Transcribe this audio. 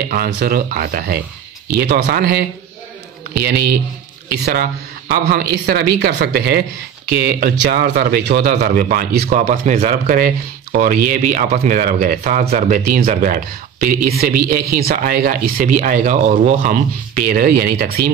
Answer आता है। ये तो आसान है, यानी इस तरह। अब हम इस तरह भी कर सकते हैं कि 4 ज़रब 14 ज़रब 5 इसको आपस में ज़रब करें और ये भी आपस में ज़रब करें, 7 ज़रब 3 ज़रब 8, फिर इससे भी एक हिस्सा आएगा, इससे भी आएगा और वो हम फिर यानी तकसीम।